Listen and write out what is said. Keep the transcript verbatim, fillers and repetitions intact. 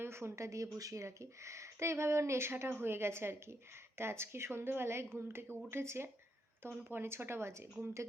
আমি ফোনটা দিয়ে বসিয়ে রাখি। তো এইভাবে ওর নেশাটা হয়ে গেছে আর কি। তা আজকে সন্ধেবেলায় ঘুম থেকে উঠেছে, তখন পৌনে ছটা বাজে, ঘুম থেকে।